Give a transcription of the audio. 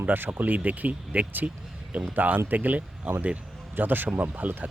আমরা সকলেই দেখছি এবং তা আনতে গেলে আমাদের যথাসম্ভব ভালো থাকতে।